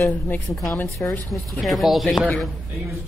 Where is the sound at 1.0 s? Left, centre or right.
Left.